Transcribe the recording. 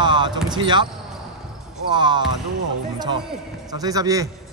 仲切入，哇，都好唔錯，14-12。